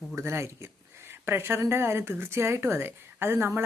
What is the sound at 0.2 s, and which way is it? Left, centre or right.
Speech, right.